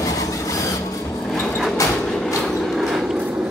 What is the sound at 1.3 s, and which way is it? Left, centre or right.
Sliding door, centre.